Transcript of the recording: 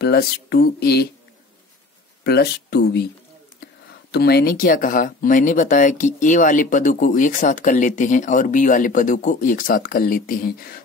plus 2a plus 2b। तो मैंने क्या कहा, मैंने बताया कि a वाले पदों को एक साथ कर लेते हैं और b वाले पदों को एक साथ कर लेते हैं।